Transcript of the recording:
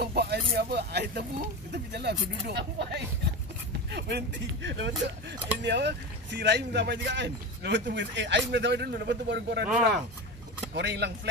Nampak ini apa, air tebu tepi jalan, aku duduk. Sampai. Berhenti. Lepas tu ini apa, si Rahim sampai juga kan. Lepas tu Aim dah sampai dulu. Lepas tu baru korang dua orang. Korang hilang.